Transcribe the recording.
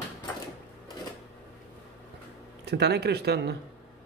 Você não tá nem acreditando, né?